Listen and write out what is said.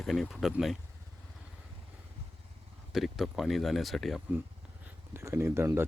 ठिकाणी फुटत नाही. अतिरिक्त पाणी जाण्यासाठी आपण ठिकाणी दंडा.